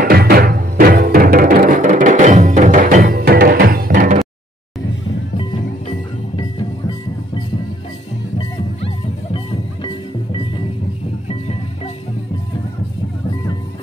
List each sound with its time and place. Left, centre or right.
0.0 s music: right
5.4 s music: left
8.4 s music: left